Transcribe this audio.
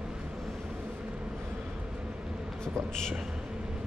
Zobaczcie.